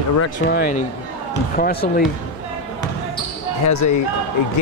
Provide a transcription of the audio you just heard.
Rex Ryan, he constantly has a